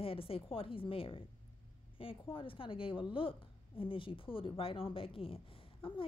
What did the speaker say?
Had to say, Quad, he's married. And Quad just kind of gave a look, and then she pulled it right on back in. I'm like,